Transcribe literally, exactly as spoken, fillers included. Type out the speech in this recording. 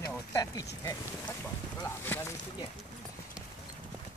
Te kicsi, hely, hát a lábad előtt, ugye?